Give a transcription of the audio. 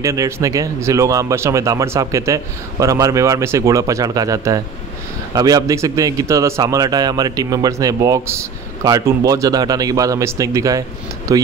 Indian red snake है, जिसे लोग आम भाषा में दामन सांप कहते हैं और हमारे मेवाड़ में इसे घोड़ा पछाड़ कहा जाता है। अभी आप देख सकते हैं कितना ज़्यादा सामान हटाया हमारे टीम मेंबर्स ने, बॉक्स कार्टून बहुत ज़्यादा हटाने के बाद हमें स्नेक दिखा है। तो।